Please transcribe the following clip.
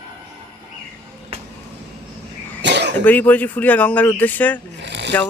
বেরিয়ে পড়েছি ফুলিয়া গঙ্গার উদ্দেশ্যে। যাব।